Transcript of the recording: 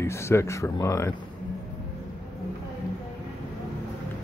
6 for mine.